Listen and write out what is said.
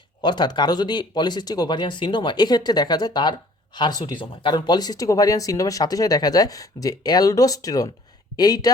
অর্থাৎ কারো যদি polycystic ovarian syndrome হয়, এক্ষেত্রে দেখা যায় তার হারসুটিজম হয়, কারণ পলিসিস্টিক ওভারিয়ান সিনড্রোমের সাথে সাথে দেখা যায় যে অ্যালডোস্টেরন এইটা।